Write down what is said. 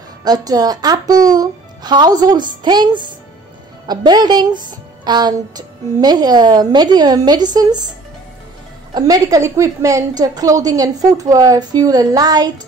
apple, household things, buildings and medicines, medical equipment, clothing and footwear, fuel and light.